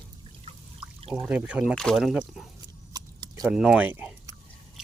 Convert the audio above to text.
โอ้ได้ปลาช่อนมาตัวนึงครับ ช่อนน้อย